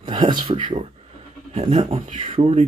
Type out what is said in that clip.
That's for sure. And that one surely